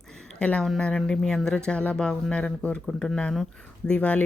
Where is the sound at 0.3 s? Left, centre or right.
Left.